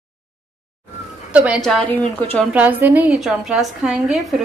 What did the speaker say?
तो मैं जा रही हूँ इनको च्यवनप्राश देने, ये च्यवनप्राश खाएंगे, फिर।